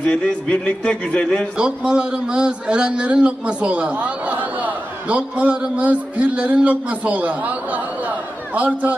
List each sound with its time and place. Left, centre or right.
0.0 s speech: centre
1.6 s a man's voice: centre